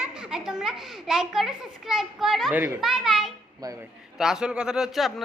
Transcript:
আর তোমরা লাইক করো, সাবস্ক্রাইব করো। Very good. Bye bye. Bye bye. তো আসল কথাটা হচ্ছে আপনার।